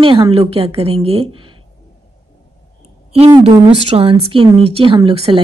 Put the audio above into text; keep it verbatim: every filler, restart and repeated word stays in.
में हम लोग क्या करेंगे, इन दोनों स्ट्रैंड्स के नीचे हम लोग सिलाई।